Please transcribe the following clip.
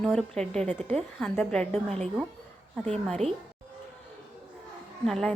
இன்னொரு ப்ரெட் எடுத்துகிட்டு அந்த ப்ரெட்டு மேலேயும் அதே மாதிரி நல்லா.